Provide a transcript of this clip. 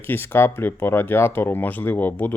Якісь каплі по радіатору, можливо, будуть.